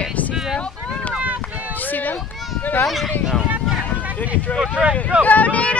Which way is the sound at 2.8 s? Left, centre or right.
Centre.